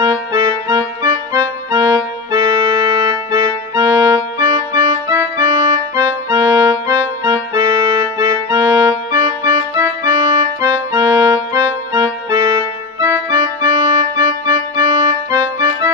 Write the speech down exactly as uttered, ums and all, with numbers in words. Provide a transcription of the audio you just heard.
(no speech)